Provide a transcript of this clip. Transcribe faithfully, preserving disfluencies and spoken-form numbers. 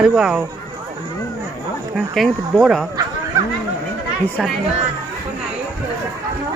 หรือเปล่า ฮะแก๊งปิดโบ๊ทเหรอ ไอสัตว์